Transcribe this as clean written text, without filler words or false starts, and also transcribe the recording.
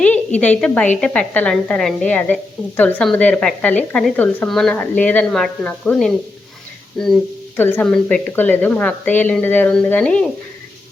ఇదైతే బయట పెట్టాలంటారండి, అదే తులసమ్మ దగ్గర పెట్టాలి. కానీ తులసమ్మ లేదనమాట నాకు, నేను తులసమ్మని పెట్టుకోలేదు. మా అత్తయ్య ఇంటి దగ్గర ఉంది కానీ.